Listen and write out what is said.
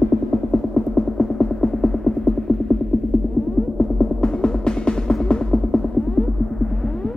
(no speech)